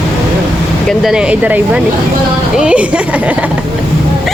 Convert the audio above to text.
Ganda na yung i-drive eh.